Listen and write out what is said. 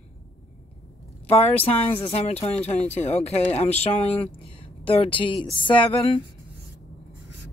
Fire signs, December 2022. Okay, I'm showing 37.